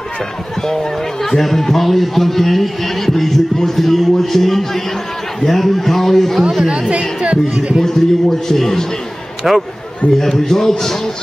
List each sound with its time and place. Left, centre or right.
0.7 s a man's voice: centre
7.2 s speech: right
7.8 s a man's voice: centre
9.5 s speech: centre
10.1 s a man's voice: centre